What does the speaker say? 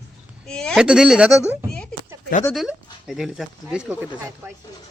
કઈ તો દિલ્હી જાતો તું, જાતો દિલ્હી, એ દિલ્હી જાતો ડિસ્કો કે જાતો.